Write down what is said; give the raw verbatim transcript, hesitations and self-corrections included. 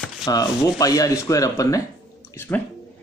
आ, वो पाई are square upon ने इसमें।